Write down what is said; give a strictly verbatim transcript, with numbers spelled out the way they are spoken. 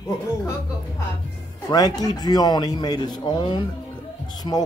Cocoa Puffs. Frankie Gioni made his own smoke.